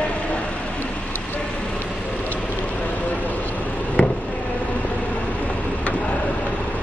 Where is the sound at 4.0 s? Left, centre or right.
Left.